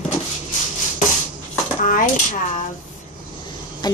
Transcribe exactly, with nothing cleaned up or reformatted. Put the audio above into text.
I have